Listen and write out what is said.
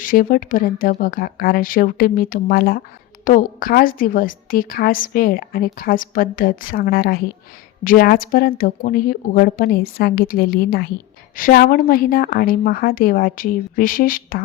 शेवटपर्यंत बघा, कारण शेवटी मी तुम्हाला तो खास दिवस, ती खास वेळ आणि खास पद्धत सांगणार आहे, जी आजपर्यंत कोणीही उघडपणे सांगितलेली नाही. श्रावण महिना आणि महादेवाची विशेषता.